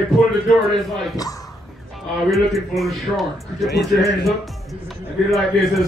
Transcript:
They pulled the door, and it's like, we're looking for LeSean. Could you put your hands up? I did like this.